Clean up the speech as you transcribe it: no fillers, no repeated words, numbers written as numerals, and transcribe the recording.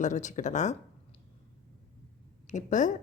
வச்சுக்கிடலாம். இப்போ.